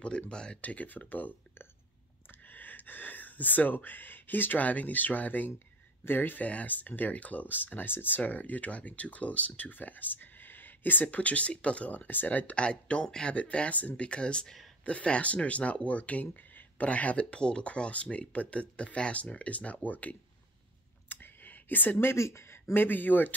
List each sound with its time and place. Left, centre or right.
0.3 s speech: centre
0.6 s speech: left
2.4 s speech: left
8.2 s speech: left
21.1 s a sound: left
21.9 s speech: left
22.8 s speech: left